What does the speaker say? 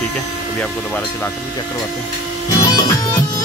ठीक है, अभी आपको दोबारा चला कर भी चेक करवाते हैं।